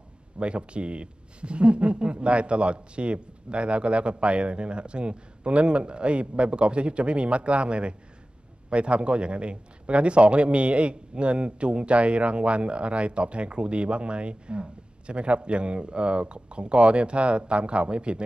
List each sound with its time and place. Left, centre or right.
0.4 s a man's voice: right